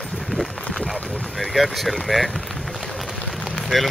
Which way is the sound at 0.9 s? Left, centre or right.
Centre.